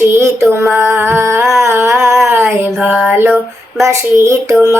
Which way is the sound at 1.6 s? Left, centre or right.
Right.